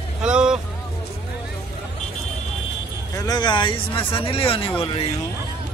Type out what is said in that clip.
Hello hello guys, मैं Sunny Leone बोल रही हूँ।